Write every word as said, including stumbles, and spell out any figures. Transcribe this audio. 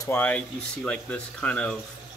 That's why you see like this kind of